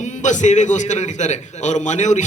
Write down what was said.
ತುಂಬಾ ಸೇವೆಗೋಸ್ಕರ ನಡೀತಾರೆ. ಅವ್ರ ಮನೆಯವರು.